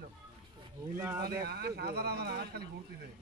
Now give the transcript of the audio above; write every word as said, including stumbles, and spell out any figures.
মানে হাজার হাজার হাঁস খালি ঘুরতেছে।